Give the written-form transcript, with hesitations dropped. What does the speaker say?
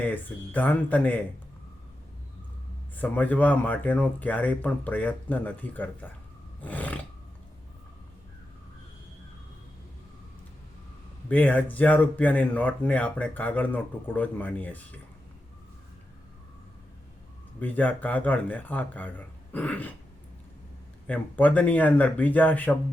સિદ્ધાંતને સમજવા માટેનો ક્યારેય પણ પ્રયત્ન નથી કરતા. 2000 રૂપિયાની નોટને આપણે કાગળનો ટુકડો જ માનીએ છીએ, બીજા કાગળને આ કાગળ. એમ પદની અંદર બીજા શબ્દ.